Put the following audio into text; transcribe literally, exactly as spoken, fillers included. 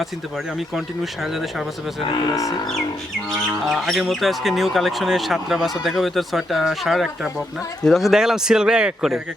চিনতে পারি। আমি কন্টিনিউ সাহেবজাদা সার বাচ্চা বেচা করে আসছি। আহ, আগের মতো আজকে নিউ কালেকশনে সাতটা বাচ্চা দেখাবো, তো ছয়টা সার একটা বকনা। যে দর্শক দেখালাম সিরিয়াল করে এক এক করে। এক এক।